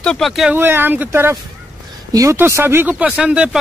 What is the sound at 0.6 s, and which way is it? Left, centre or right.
Speech, right.